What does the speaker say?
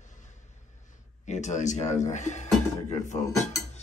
You can tell these guys, they're good folks.